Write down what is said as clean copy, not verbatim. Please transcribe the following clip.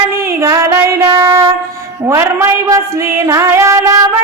घालायला, वरमाई बसली न्हायाला.